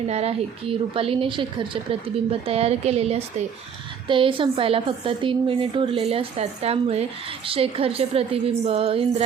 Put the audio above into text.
येणार आहे की रुपालीने शेखरचे प्रतिबिंब तयार केलेले असते, ते संपायला फक्त 3 मिनिट उरलेले असतात. त्यामुळे शेखरचे प्रतिबिंब इंद्रा.